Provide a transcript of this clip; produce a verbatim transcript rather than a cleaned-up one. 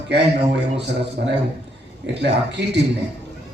ક્યાંય ન હોય એવું સરસ બનાવ્યું. એટલે આખી ટીમને.